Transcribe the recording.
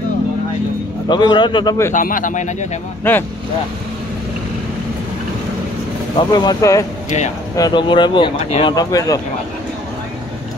Tapi berapa tuh tapi? Sama, samain aja saya mah. Nih. Ya. Tapi mata ya. Iya, ya. Ya 20.000. Ya, makasih ya. Sama tapi tuh. Ya, makasih.